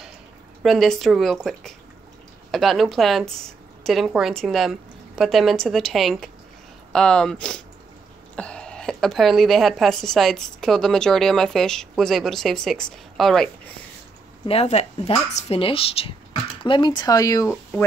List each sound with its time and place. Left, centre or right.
0.6 s a woman's voice: centre
14.4 s speech: left